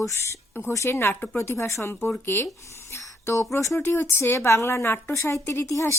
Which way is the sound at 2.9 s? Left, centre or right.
Left.